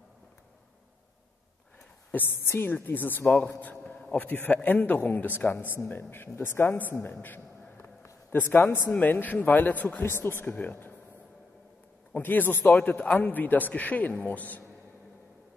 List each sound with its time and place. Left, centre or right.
2.1 s a woman's voice: left
3.9 s a man's voice: left
10.0 s a woman's voice: left
12.1 s a woman's voice: left